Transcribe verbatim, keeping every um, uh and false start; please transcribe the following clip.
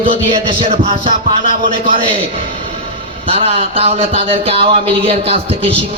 যদি এদেশের ভাষা পানা মনে করে তারা, তাহলে তাদেরকে আওয়ামী লীগের কাছ থেকে শিক্ষা।